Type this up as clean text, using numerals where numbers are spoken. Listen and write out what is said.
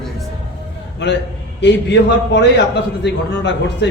মানে এই বিয়ে হওয়ার পরেই আপনার সাথে যে ঘটনাটা ঘটছে।